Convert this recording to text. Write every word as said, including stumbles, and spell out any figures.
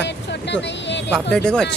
छोटा नहीं है। पापलेट देखो.